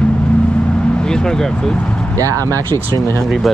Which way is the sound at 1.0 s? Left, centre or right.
Centre.